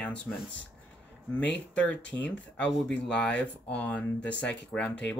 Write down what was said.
Announcements. May 13th, I will be live on the Psychic Roundtable.